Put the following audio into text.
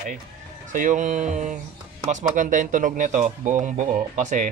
Okay. So yung mas maganda yung tunog nito, buong buo, kasi